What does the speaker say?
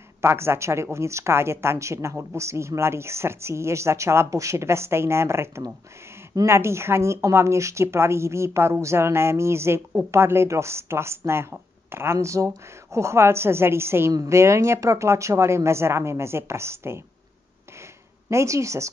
Pak začali uvnitř kádě tančit na hudbu svých mladých srdcí, jež začala bušit ve stejném rytmu. Nadýchaní omamně štiplavých výparů zelné mízy upadli do slastného tranzu, chuchvalce zelí se jim vilně protlačovaly mezerami mezi prsty. Nejdřív se